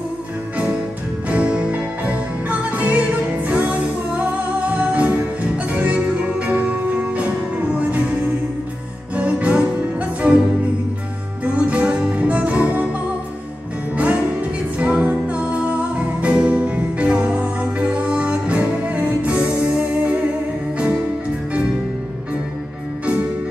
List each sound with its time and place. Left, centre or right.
1.3 s music: centre
9.1 s music: centre
11.4 s music: centre
14.8 s music: centre